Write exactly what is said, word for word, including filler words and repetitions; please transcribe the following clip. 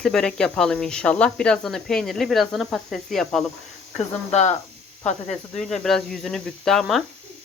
Börek yapalım inşallah. Birazını peynirli, birazını patatesli yapalım. Kızım da patatesi duyunca biraz yüzünü büktü ama.